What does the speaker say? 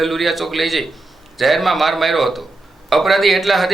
હલુરિયા ચોક લઈ જઈ જાહેરમાં માર માર્યો હતો. અપરાધી એટલા હદે.